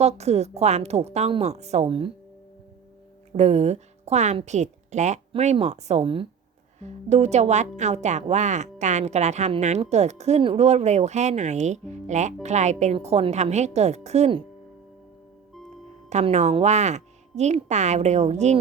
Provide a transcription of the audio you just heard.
ก็คือความถูกต้องเหมาะสม หรือความผิดและไม่เหมาะสม ดูจะวัดเอาจากว่าการกระทำนั้นเกิดขึ้นรวดเร็วแค่ไหน และใครเป็นคนทำให้เกิดขึ้น ทำนองว่ายิ่งตายเร็วยิ่ง